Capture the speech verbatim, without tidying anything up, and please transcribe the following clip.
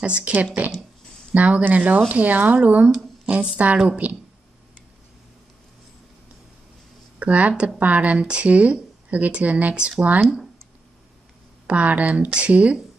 Let's keep it. Now we're gonna rotate our loom and start looping. Grab the bottom two, hook it to the next one, bottom two.